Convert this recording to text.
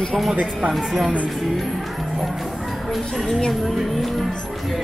Como de expansión en sí. Dije niñas, no niños.